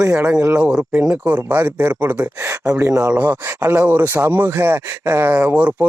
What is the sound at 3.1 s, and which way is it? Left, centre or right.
Speech, right.